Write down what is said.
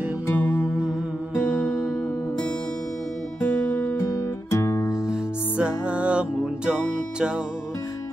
Sa mun trong châu.